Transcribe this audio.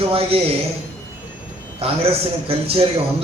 ಮುಖ್ಯವಾಗಿ ಕಾಂಗ್ರೆಸ್ಸಿನ ಕಲ್ಚರ್ಗೆ.